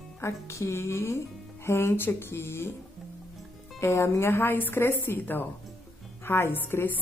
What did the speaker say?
Aqui, rente aqui, é a minha raiz crescida, ó. Raiz crescida.